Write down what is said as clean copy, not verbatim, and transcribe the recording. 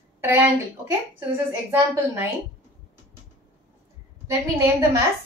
Triangle. Okay, so this is example 9. Let me name them as